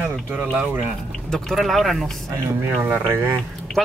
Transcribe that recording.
Doctora Laura. Doctora Laura, no sé. Ay, Dios mío, la regué.